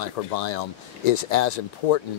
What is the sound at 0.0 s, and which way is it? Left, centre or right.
Speech, left.